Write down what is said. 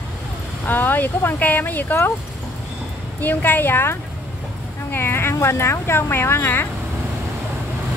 Ờ, gì cô ăn kem cái gì cô? Nhiêu cây vậy? 5.000 ăn mình hả? Không cho con mèo ăn hả?